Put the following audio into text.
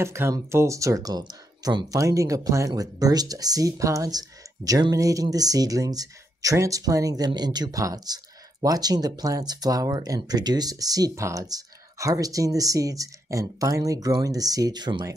Have come full circle from finding a plant with burst seedpods, germinating the seedlings, transplanting them into pots, watching the plants flower and produce seed pods, harvesting the seeds, and finally growing the seeds from my